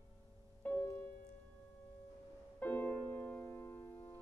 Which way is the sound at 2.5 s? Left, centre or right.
Left.